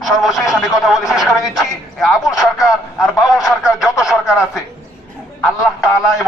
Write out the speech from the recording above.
সর্বশেষ আমি কথা বলে শেষ করে দিচ্ছি। আবুল সরকার আর বাউল সরকার যত সরকার আছে, আল্লাহ তাআলা।